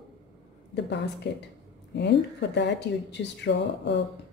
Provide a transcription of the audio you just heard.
the basket, and for that you just draw a